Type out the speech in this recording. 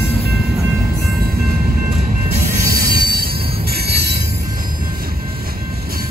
(no speech)